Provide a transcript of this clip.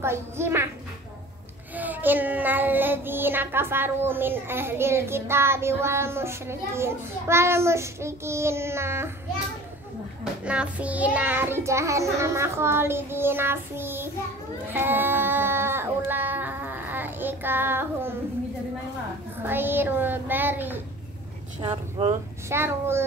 Qayyimah. Innal ladzina kafaru min ahlil kitabi wal musyrikina fi nari jahannam khalidina fiha ulaika hum khairul bari syarrul.